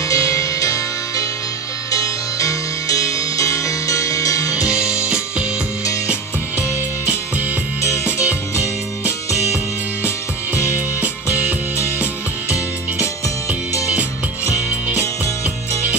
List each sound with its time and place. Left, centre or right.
0.1 s music: left
4.6 s music: centre
10.0 s music: left